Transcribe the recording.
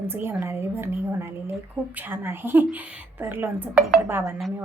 लोणचं घेऊन आलेली, भरणी घेऊन आलेली आहे, खूप छान आहे. तर लोणचं पण इकडे बाबांना मी.